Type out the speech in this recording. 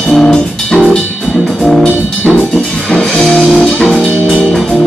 (no speech)